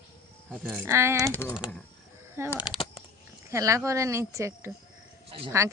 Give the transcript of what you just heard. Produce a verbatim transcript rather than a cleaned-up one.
হাতে আয় আয়, হ্যাঁ, খেলা করে নিচ্ছে একটু। ফাঁকি।